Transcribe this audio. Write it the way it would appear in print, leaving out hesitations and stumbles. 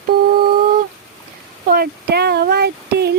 പൂ. ഒറ്റ വറ്റില.